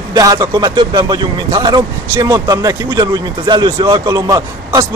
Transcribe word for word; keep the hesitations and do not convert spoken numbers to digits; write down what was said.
De hát akkor már többen vagyunk, mint három, és én mondtam neki, ugyanúgy, mint az előző alkalommal, azt